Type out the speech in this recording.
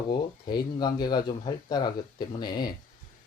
대인관계가 좀 활달하기 때문에.